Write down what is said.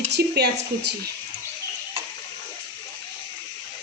দিচ্ছি পেঁয়াজ কুচি।